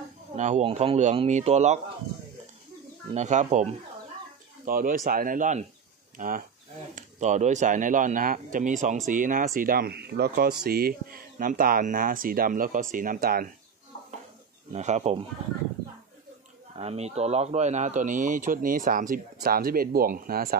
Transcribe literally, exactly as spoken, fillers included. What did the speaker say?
นะห่วงทองเหลืองมีตัวล็อก นะครับผม ต่อด้วยสายไนล่อน นะ ต่อด้วยสายไนล่อนนะฮะจะมีสองสีนะสีดำแล้วก็สีน้ำตาลนะฮะสีดำแล้วก็สีน้ำตาล นะครับผม มีตัวล็อกด้วยนะตัวนี้ชุดนี้สามสิบ สามสิบเอ็ดบ่วงนะ